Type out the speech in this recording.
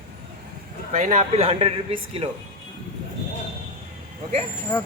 Pineapple 100 rupees kilo. Okay.